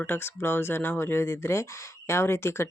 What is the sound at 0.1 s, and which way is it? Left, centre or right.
Speech, left.